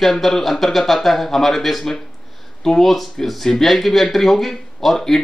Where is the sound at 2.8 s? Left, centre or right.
Centre.